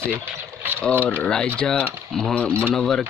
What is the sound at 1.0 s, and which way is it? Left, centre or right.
Speech, centre.